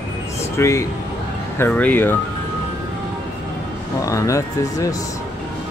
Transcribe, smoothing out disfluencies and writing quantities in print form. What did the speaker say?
Street Herrera. What on earth is this?